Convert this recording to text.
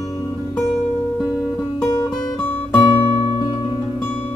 (no speech)